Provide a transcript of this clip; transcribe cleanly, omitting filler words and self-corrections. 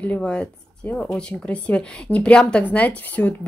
Переливается тело, очень красиво. Не прям так, знаете, все вот.